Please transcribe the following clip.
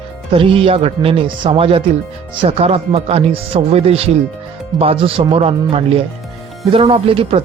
तरीही या घटनेने समाजातील सकारात्मक आणि संवेदनशील बाजू समोर आणून मांडली आहे. मित्रांनो, आपले की.